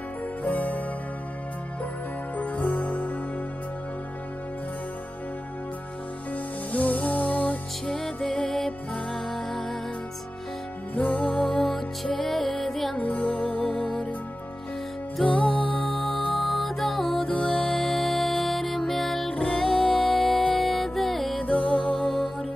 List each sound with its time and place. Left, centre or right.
0.4 s music: left
2.3 s music: left
6.7 s music: left
7.8 s music: centre
8.6 s music: centre
11.0 s music: left
12.1 s music: centre
12.9 s music: left
15.2 s music: left
16.3 s music: centre
21.4 s music: left